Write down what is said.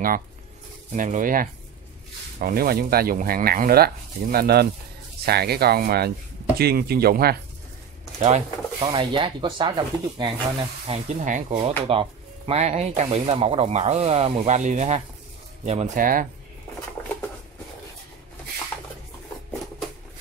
Ngon, anh em lưu ý ha. Còn nếu mà chúng ta dùng hàng nặng nữa đó thì chúng ta nên xài cái con mà chuyên dụng ha. Rồi con này giá chỉ có 690.000 thôi nè, hàng chính hãng của Total. Máy trang bị chúng ta một cái đầu mở 13 ly nữa ha. Giờ mình sẽ